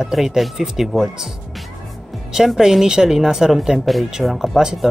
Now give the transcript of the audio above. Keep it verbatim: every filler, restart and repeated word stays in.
At rated fifty volts. Siyempre, initially, nasa room temperature ang capacitor.